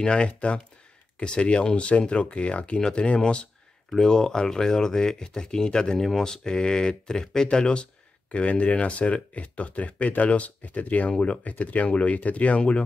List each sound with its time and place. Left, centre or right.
0.0 s speech: left
3.9 s speech: centre; by 12.8 s left